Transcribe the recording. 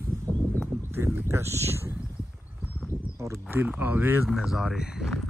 दिलकश और दिल आवेज़ नज़ारे।